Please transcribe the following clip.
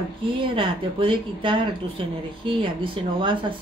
Cualquiera te puede quitar tus energías. Dice, no vas a